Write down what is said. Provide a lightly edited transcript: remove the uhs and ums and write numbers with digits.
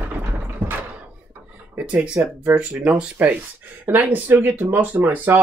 It takes up virtually no space. And I can still get to most of my saws.